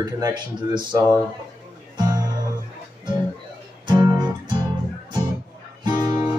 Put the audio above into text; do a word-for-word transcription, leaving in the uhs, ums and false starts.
Connection to this song.